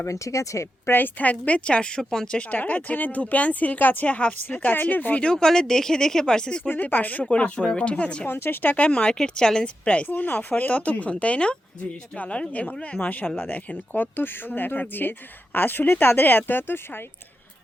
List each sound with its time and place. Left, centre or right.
0.1 s speech: left
0.9 s speech: left; by 2.4 s centre
2.5 s speech: left
4.4 s speech: left
5.2 s speech: centre
6.7 s speech: left
8.3 s speech: left
8.9 s speech: centre
9.8 s speech: left
13.0 s speech: left